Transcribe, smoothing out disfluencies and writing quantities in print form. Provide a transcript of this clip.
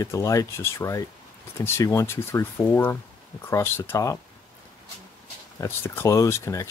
Get the light just right. You can see 1, 2, 3, 4 across the top. That's the closed connection.